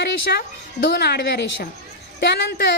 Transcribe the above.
रेषा, दोन आडव्या रेषा. त्यानंतर.